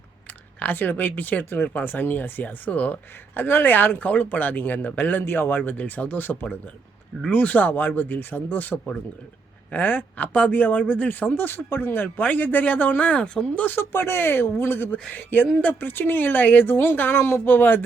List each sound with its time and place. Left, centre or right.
0.6 s speech: left
13.7 s speech: left